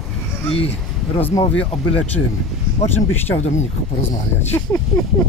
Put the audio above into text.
I rozmowie o byle czym. O czym byś chciał, Dominiku, porozmawiać?